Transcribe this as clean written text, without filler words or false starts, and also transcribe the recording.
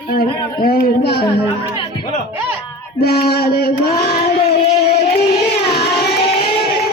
बार बार।